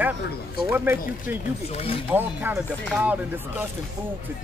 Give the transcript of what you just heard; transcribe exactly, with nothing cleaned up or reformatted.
So what make you think you can eat all kind of defiled and disgusting food today?